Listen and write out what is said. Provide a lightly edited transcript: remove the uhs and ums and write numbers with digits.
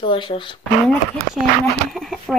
Delicious. I'm in the kitchen.